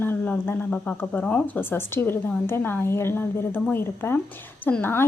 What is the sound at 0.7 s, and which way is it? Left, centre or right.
A woman's voice, centre.